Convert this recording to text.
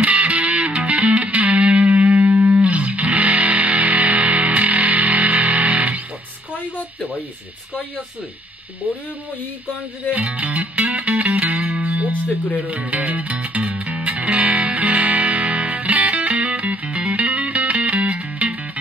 使い勝手はいいですね。使いやすい。ボリュームもいい感じで落ちてくれるんで。